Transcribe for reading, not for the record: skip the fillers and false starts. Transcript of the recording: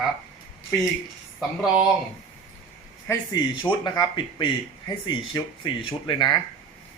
ครับ ปีกสำรอง ให้ 4 ชุดนะครับ ปิดปีกให้ 4 ชุด 4 ชุดเลยนะ